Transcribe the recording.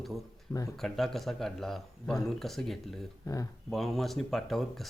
होतो. मग खड्डा कसा काढला, बांधून कसं घेतलं, बाळूमामासनी पाटावर कसं.